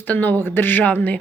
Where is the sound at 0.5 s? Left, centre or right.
Left.